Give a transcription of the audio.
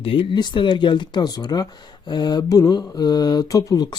Değil. Listeler geldikten sonra bunu topluluk.